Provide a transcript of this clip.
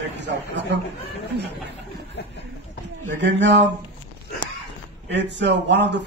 लेकिन it's one of the